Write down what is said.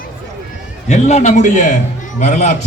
எல்லாம் நம்முடைய வரலாற்று.